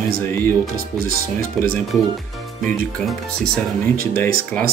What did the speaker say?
Aí, outras posições, por exemplo, meio de campo, sinceramente, 10 clássico.